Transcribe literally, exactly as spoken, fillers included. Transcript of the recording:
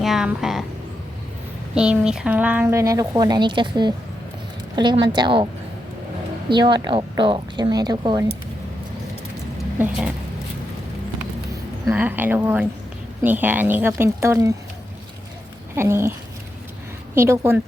งามค่ะ นี่มีข้างล่างด้วยนะทุกคน อันนี้ก็คือเขาเรียกมันจะออกยอดออกดอกใช่ไหมทุกคน นี่ค่ะ มาค่ะทุกคน นี่ค่ะ อันนี้ก็เป็นต้น อันนี้ นี่ทุกคน